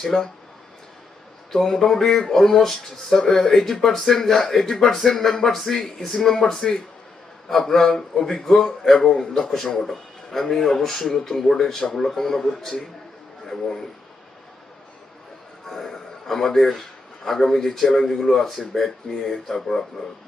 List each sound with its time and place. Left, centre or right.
0.0 s speech: centre
1.8 s speech: centre
15.6 s speech: centre